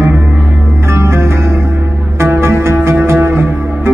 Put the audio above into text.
(no speech)